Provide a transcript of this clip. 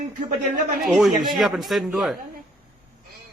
คือประเด็นแล้วมันไม่มี โอ้ย เสียง เชี่ยเป็นเส้นด้วย